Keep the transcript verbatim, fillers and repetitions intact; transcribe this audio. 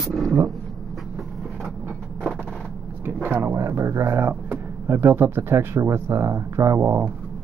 Oh. It's getting kind of wet, better dry it out. I built up the texture with uh, drywall.